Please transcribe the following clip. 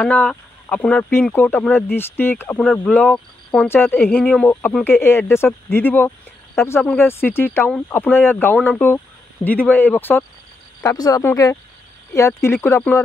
থানা, আপোনাৰ পিনক'ড, আপোনাৰ ডিষ্ট্ৰিক্ট, আপোনাৰ ব্লক, পঞ্চায়ত, এইখিনি আপোনালোকে এই এড্ৰেছত দি দিব। তাৰপিছত আপোনালোকে চিটি, টাউন, আপোনাৰ ইয়াত গাঁৱৰ নামটো দি দিব এই বক্সত। তাৰপিছত আপোনালোকে ইয়াত ক্লিক কৰি আপোনাৰ।